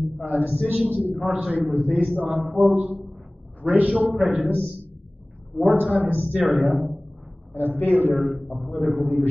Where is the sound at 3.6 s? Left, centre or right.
Right.